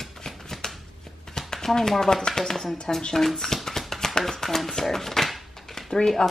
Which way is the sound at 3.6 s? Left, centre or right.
Centre.